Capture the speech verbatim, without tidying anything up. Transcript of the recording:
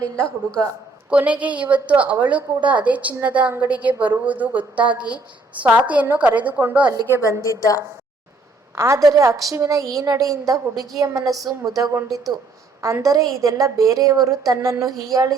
ಹುಡುಗ. ಕೊನೆಗೆ ಇವತ್ತು ಅವಳು ಕೂಡ ಅದೇ ಚಿನ್ನದ ಅಂಗಡಿಗೆ ಬರುವುದು ಗೊತ್ತಾಗಿ ಸ್ವಾತಿಯನ್ನು ಕರೆದುಕೊಂಡು ಅಲ್ಲಿಗೆ ಬಂದಿದ್ದ. ಆದರೆ ಅಕ್ಷುವಿನ ಈ ನಡೆಯಿಂದ ಹುಡುಗಿಯ ಮನಸ್ಸು ಮುದಗೊಂಡಿತು. ಅಂದರೆ ಇದೆಲ್ಲ ಬೇರೆಯವರು ತನ್ನನ್ನು ಹೀಯಾಳಿಸಿ.